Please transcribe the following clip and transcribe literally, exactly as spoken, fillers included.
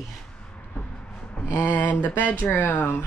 And the bedroom.